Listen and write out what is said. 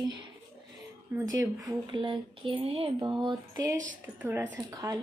मुझे भूख लग गया है बहुत तेज, तो थोड़ा सा खा।